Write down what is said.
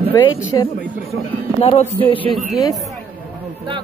Вечер. Народ все еще здесь.